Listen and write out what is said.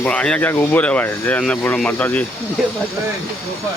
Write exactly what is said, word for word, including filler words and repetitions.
પણ અહીંયા ક્યાંક ઊભો રહેવાય. જય અન્નપૂર્ણા માતાજી.